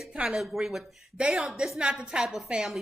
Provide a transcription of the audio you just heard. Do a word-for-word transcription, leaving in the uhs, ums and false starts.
Kind of agree with, they don't, this not the type of family.